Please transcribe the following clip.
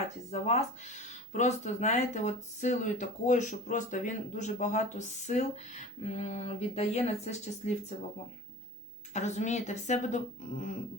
За вас. Просто, знаєте, от силою такою, що просто він дуже багато сил віддає на це Щасливцевого. Розумієте, все буде.